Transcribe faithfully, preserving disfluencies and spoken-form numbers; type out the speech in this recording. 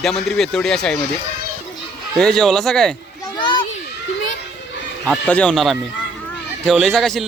विद्यामंदिर वेतवडे या शाळेमध्ये. हे जेवलासा काय? आत्ता जेवणार आम्ही. ठेवलंयसा का शिल्लक?